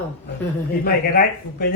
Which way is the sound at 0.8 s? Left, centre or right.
Left.